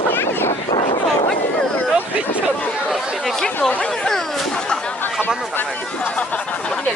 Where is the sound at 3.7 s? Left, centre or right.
Left.